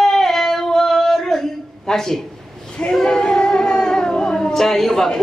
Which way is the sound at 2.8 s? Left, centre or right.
Centre.